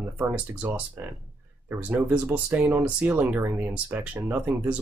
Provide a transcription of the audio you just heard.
The furnace exhaust vent. There was no visible stain on the ceiling during the inspection, nothing visible.